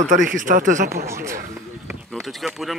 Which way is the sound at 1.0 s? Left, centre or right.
Right.